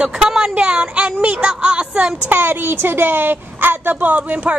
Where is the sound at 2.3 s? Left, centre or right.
Right.